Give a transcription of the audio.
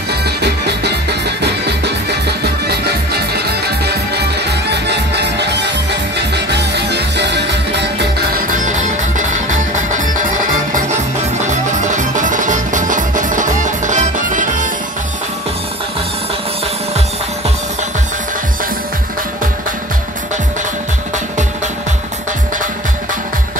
(no speech)